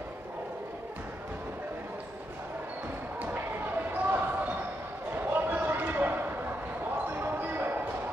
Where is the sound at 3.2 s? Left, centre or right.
Right.